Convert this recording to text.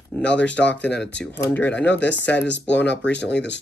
Another Stockton at a 200. I know this set is blown up recently, this